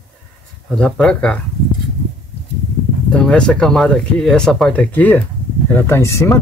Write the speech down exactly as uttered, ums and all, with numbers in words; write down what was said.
Vai dar pra cá. Então essa camada aqui, essa parte aqui, ela tá em cima.